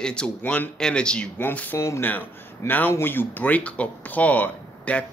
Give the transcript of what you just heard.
Into one energy, one form now. Now when you break apart that